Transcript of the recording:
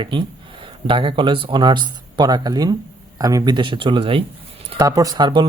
Dhaka college honours পড়াকালীন আমি বিদেশে চলে যাই। তারপর স্যার বললেন।